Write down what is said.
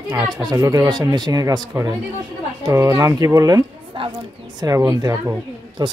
আচ্ছা আচ্ছা, লোকের বাসায় মেশিনের কাজ করেন। তো নাম কি বললেন? শ্রাবন্তী। শ্রাবন্তী আপু। তো।